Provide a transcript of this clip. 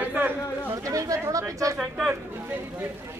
प्रथमेश भाई थोड़ा पीछे।